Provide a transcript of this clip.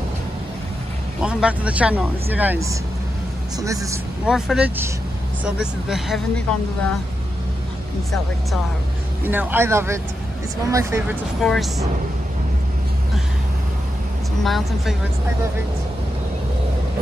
Welcome back to the channel, it's you guys. So this is more footage. So this is the Heavenly Gondola in South Lake Tahoe. You know, I love it. It's one of my favorites, of course. It's one of my all-time favorites. I love it.